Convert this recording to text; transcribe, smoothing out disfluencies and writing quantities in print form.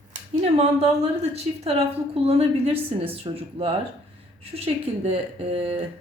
Yine mandalları da çift taraflı kullanabilirsiniz çocuklar. Şu şekilde.